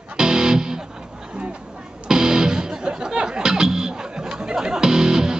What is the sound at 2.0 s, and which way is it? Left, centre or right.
Music, centre.